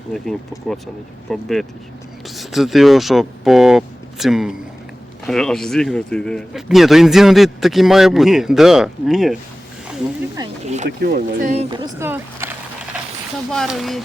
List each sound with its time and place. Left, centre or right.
1.3 s a man's voice: centre
10.8 s speech: right; by 12.5 s centre
13.5 s a man's voice: centre